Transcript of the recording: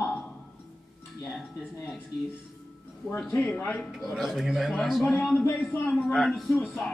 Yeah, there's no excuse. We're a team, right? Oh, that's what he meant. So everybody on the baseline, we're running the suicide.